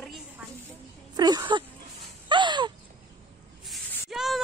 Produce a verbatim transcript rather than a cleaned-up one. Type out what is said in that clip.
Free.